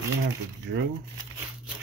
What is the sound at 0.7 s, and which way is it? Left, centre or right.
Speech, right.